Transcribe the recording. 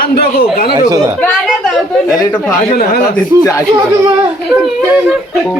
আইসো না। তাহলে একটু ফাঁকে কথা দিচ্ছে, আইসো না।